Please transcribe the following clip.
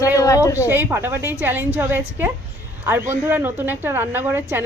ও সেই ফাটাফাটি চ্যালেঞ্জ হবে আজকে। আর বন্ধুরা, নতুন একটা রান্নাঘরের চ্যানেল।